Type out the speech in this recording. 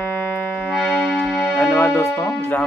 धन्यवाद दोस्तों। जहाँ।